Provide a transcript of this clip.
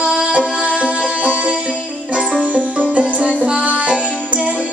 But I find in